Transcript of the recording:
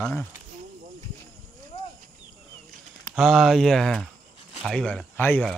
हाँ, ये है हाई वाला, हाई वाला।